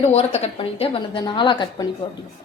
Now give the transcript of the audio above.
ஓரத்தை கட் பண்ணிவிட்டு அப்புறம் இதை நாலாக கட் பண்ணிக்குவோம். அப்படி.